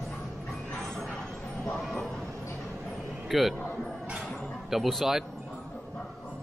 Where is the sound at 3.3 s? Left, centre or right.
Centre.